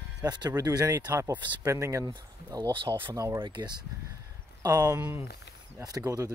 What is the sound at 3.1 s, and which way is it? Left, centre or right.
Speech, right.